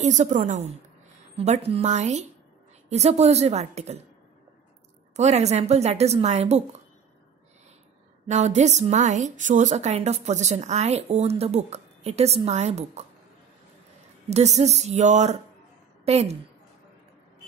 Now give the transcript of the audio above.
Is a pronoun, but my is a possessive article. For example, that is my book. Now this my shows a kind of possession. I own the book. It is my book. This is your pen.